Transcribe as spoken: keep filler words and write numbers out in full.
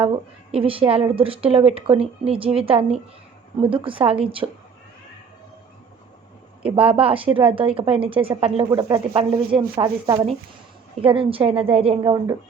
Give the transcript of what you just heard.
ఈ విషయాలను దృష్టిలో పెట్టుకొని నీ జీవితాన్ని ముందుకు సాగించు. ఈ బాబా ఆశీర్వాదంతో ఇకపై నీ చేసే పనిలో కూడా ప్రతి పనిలో విజయం సాధిస్తావని ఇక నుంచి అయినా ధైర్యంగా ఉండు.